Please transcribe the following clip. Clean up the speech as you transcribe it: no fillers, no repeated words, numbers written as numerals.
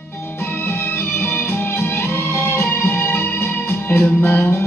Elle m'a.